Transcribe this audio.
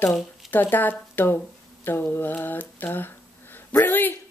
Do, da, da, do, do, da. Really?